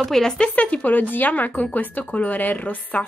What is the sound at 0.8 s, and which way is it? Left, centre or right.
A woman's voice, left.